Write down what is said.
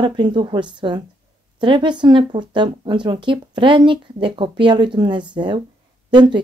Prin Duhul Sfânt, trebuie să ne purtăm într-un chip vrednic de copii al lui Dumnezeu, dându-i.